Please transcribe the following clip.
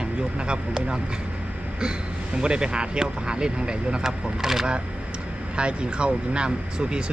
อยู่นะครับผมพี่น้อง ยังบ่ได้ไปหาเที่ยวไปหาเล่นทางใดอยู่นะครับผมก็เลยว่า ทายกินข้าวกินน้ำสู่พี่สู่